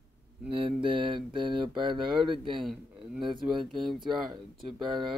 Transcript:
And then you buy the other game. And that's what games are. To buy the